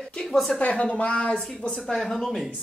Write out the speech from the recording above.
O que que você está errando mais, o que que você está errando menos.